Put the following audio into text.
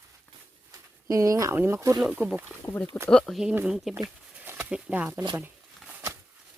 นี่เหงานี่มาขุดโลด กูบ่ได้ขุด เออ เฮ้ย มึงเจ็บเด้ นี่ด่าไปแล้วบัดนี้